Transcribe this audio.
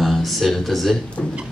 הסרט הזה.